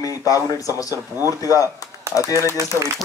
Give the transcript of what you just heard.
మీ తాగునీటి సమస్యను పూర్తిగా అధ్యయనం చేస్తాం.